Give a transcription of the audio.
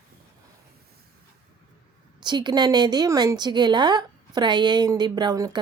Chicken అనేది మంచిగా ఇలా ఫ్రై అయింది బ్రౌన్.